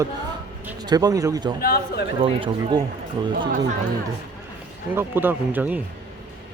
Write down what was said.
제 방이 저기죠. 제 방이 저기고 여기 지금 방인데 생각보다 굉장히.